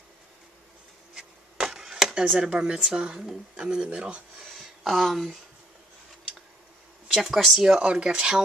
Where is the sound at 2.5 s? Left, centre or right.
Right.